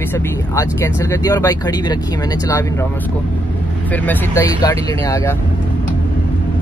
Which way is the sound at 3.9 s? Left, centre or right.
Centre.